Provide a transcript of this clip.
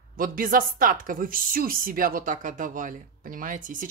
Вот без остатка вы всю себя вот так отдавали, понимаете? И